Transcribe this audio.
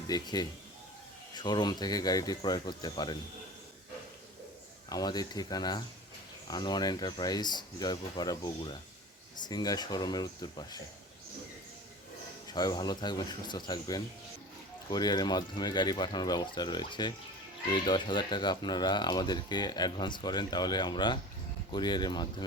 দেখে শোরুম থেকে গাড়িটি ক্রয় করতে পারেন। আমাদের ঠিকানা আনোয়ার এন্টারপ্রাইজ, জয়পুরপাড়া, বগুড়া, সিঙ্গার শোরুমের উত্তর পাশে। সবাই ভালো থাকবেন, সুস্থ থাকবেন। কোরিয়ারের মাধ্যমে গাড়ি পাঠানোর ব্যবস্থা রয়েছে। যদি 10,000 টাকা আপনারা আমাদেরকে অ্যাডভান্স করেন, তাহলে আমরা কোরিয়ারের মাধ্যমে।